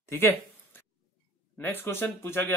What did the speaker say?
ठीक है, next question पूछा गया।